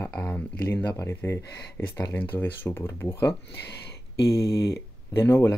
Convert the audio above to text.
Glinda parece estar dentro de su burbuja. Y de nuevo la